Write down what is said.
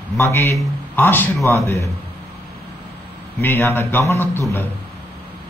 මගේ ආශිර්වාදය මේ යන ගමන තුල.